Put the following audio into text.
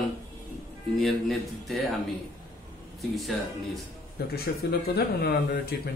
নেতৃত্বে আমি চিকিৎসা নিয়েছি। ডক্টর শফিউল্লাহ প্রধান, ওনার আন্ডারে ট্রিটমেন্ট।